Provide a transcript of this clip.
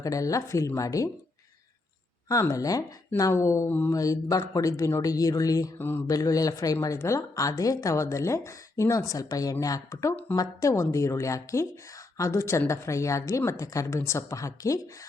ಕಡೆ ಎಲ್ಲ ಫಿಲ್ ಮಾಡಿ. ಆಮೇಲೆ ನಾವು ಇದು ಮಾಡ್ಕೊಂಡಿದ್ವಿ ನೋಡಿ, ಈರುಳ್ಳಿ ಬೆಳ್ಳುಳ್ಳಿ ಎಲ್ಲ ಫ್ರೈ ಮಾಡಿದ್ವಲ್ಲ, ಅದೇ ತವದಲ್ಲೇ ಇನ್ನೊಂದು ಸ್ವಲ್ಪ ಎಣ್ಣೆ ಹಾಕ್ಬಿಟ್ಟು ಮತ್ತೆ ಒಂದು ಈರುಳ್ಳಿ ಹಾಕಿ ಅದು ಚೆಂದ ಫ್ರೈ ಆಗಲಿ. ಮತ್ತು ಕರ್ಬೇವಿನ ಸೊಪ್ಪು ಹಾಕಿ.